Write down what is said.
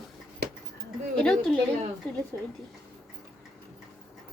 এটাও তুলে তুলে থই দিই।